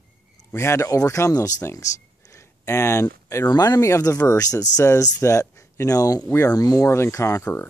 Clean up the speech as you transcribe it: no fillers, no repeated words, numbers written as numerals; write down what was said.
We had to overcome those things. And it reminded me of the verse that says that, you know, we are more than conquerors.